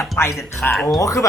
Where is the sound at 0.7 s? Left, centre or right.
Centre.